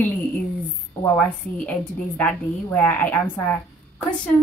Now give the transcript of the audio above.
Really is Wawasi, and today's that day where I answer questions.